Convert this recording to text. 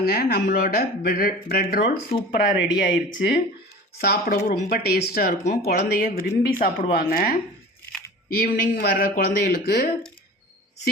நம்மளோட bread roll சூப்பராக ready ஆயிடுச்சு. சாப்பிடவும் ரொம்ப டேஸ்ட்டாக இருக்கும். குழந்தைய விரும்பி சாப்பிடுவாங்க. ஈவினிங் வர்ற குழந்தைகளுக்கு.